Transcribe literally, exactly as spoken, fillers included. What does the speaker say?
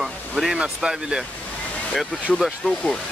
Время ставили эту чудо-штуку.